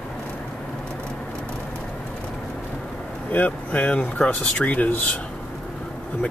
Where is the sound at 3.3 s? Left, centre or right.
Left.